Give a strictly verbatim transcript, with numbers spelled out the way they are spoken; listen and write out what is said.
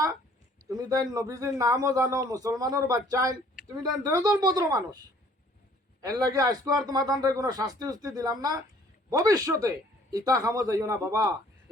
তুমি তাই নবীজির নামও জানো, মুসলমানের বাচ্চাই, তুমি তাই দুজন ভদ্র মানুষ। এর লাগে আজকে আর তোমার তান্ত্রে কোনো শাস্তি উস্তি দিলাম না। ভবিষ্যতে ইতা খামো যাইও না বাবা।